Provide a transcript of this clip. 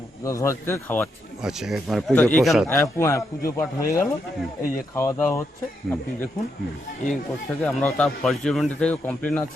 থেকে খাওয়াচ্ছি। আচ্ছা, মানে পুজো তো এখানে প্রসাদ। হ্যাঁ, পুজো পাঠ হয়ে গেল, এই যে খাওয়া দাওয়া হচ্ছে, আপনি দেখুন। এই থেকে আমরা তার ফরেস্ট ডিপার্টমেন্ট থেকে কমপ্লেন আছে।